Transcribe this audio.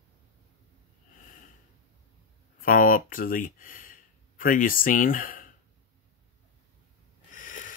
Follow up to the previous scene.